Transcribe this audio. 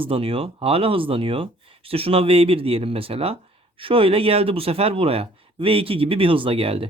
Hızlanıyor. Hala hızlanıyor. İşte şuna V1 diyelim mesela. Şöyle geldi bu sefer buraya. V2 gibi bir hızla geldi.